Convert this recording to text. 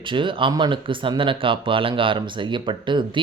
அம்மனுக்கு சந்தனக்காப்பு அலங்காரம் செய்யப்பட்டு.